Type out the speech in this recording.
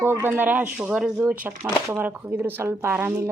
ಹೋಗಿ ಬಂದಾರ. ಶುಗರ್ದು ಚೆಕ್ ಮಾಡ್ಸ್ಕೊಂಬರಕ್ಕೆ ಹೋಗಿದ್ರು, ಸ್ವಲ್ಪ ಆರಾಮಿಲ್ಲ.